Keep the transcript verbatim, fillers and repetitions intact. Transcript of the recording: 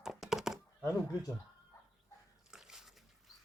А ну, включай.